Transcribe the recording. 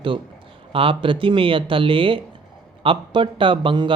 ಆ ಪ್ರತಿಮೆಯ ತಲೆ ಅಪ್ಪಟ.